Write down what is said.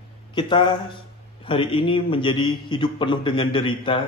Kita hari ini menjadi hidup penuh dengan derita.